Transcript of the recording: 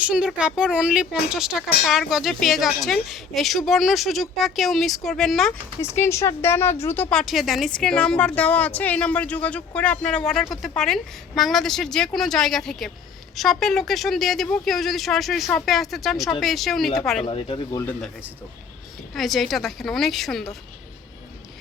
সুন্দর কাপড়, অনলি 50 টাকা পার গজে পেয়ে যাচ্ছেন। এই সুবর্ণ সুযোগটা কেউ মিস করবেন না। স্ক্রিনশট দেন আর দ্রুত পাঠিয়ে দেন। স্ক্রিন নাম্বার দেওয়া আছে, এই নাম্বারে যোগাযোগ করে আপনারা অর্ডার করতে পারেন বাংলাদেশের যে কোনো জায়গা থেকে। শপের লোকেশন দিয়ে দিব, কেউ যদি সরাসরি শপে আসতে চান শপে এসেও নিতে পারেন। এটারই গোল্ডেন দেখাইছি তো। এই যে এটা দেখেন, অনেক সুন্দর।